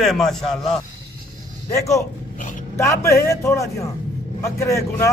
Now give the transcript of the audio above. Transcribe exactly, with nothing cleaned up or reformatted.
माशाअल्लाह। देखो डब है थोड़ा जिहा मकरे गुना।